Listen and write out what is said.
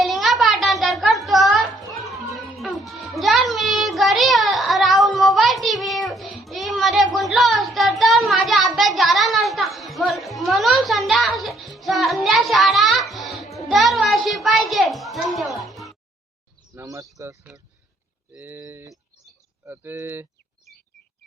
Spelling पाठांतर करतो. जर मी घरी राहून मोबाईल, TV मध्ये गुंतलो असतो तर माझा अभ्यास झाला नसता. म्हणून संध्या शाळा दरवर्षी पाहिजे. धन्यवाद. नमस्कार सर. ते.